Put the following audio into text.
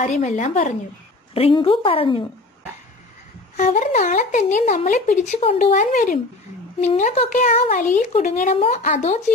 കാര്യമെല്ലാം പറഞ്ഞു. റിങ്കു പറഞ്ഞു, അവർ നാളെ തന്നെ നമ്മളെ പിടിച്ചു കൊണ്ടുപോവാൻ വരും. നിങ്ങൾക്കൊക്കെ ആ വലയിൽ കുടുങ്ങണമോ അതോ?